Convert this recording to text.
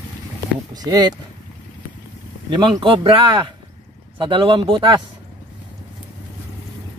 Oh, pusit. Limang kobra sa dalawang butas.